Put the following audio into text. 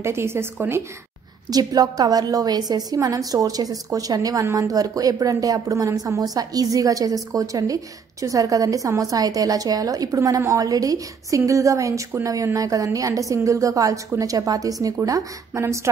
తీసేసుకొని జిప్లాక్ కవర్లో వేసేసి మనం స్టోర్ చేసేసుకోవచ్చు అండి 1 మంత్ వరకు. ఎప్పుడంటే అప్పుడు మనం సమోసా ఈజీగా చేసేసుకోవచ్చు అండి. చూసారు కదండి సమోసా అయితే ఎలా చేయాలో. ఇప్పుడు మనం ఆల్రెడీ సింగిల్గా వేయించుకున్నవి ఉన్నాయి కదండి, అంటే సింగిల్గా కాల్చుకున్న చపాతీస్ని కూడా మనం